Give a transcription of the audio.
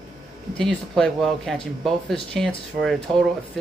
Continues to play well, catching both his chances for a total of